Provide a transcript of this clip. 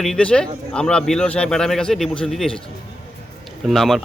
নির্দেশে আমরা বিএলও সাহেব ম্যাডামের কাছে ডেপুটেশন দিতে এসেছি। নাম আর।